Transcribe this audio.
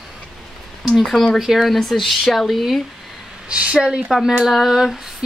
And you come over here and this is Shelly. Shelly Pamela.